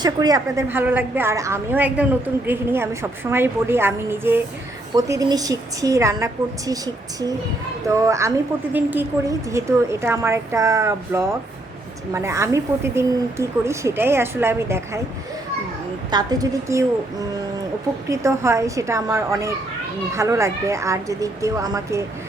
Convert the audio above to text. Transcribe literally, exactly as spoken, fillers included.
আশা করি আপনাদের ভালো লাগবে। আর আমিও একদম নতুন গৃহিণী, আমি সবসময় বলি আমি নিজে প্রতিদিনই শিখছি, রান্না করছি, শিখছি। তো আমি প্রতিদিন কি করি, যেহেতু এটা আমার একটা ব্লগ, মানে আমি প্রতিদিন কি করি সেটাই আসলে আমি দেখাই। তাতে যদি কেউ উপকৃত হয় সেটা আমার অনেক ভালো লাগবে। আর যদি কেউ আমাকে